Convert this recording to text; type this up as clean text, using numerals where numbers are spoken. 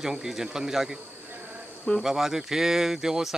जाहूँ कि जनपद में जाके। ओकर बाद में फिर देवो।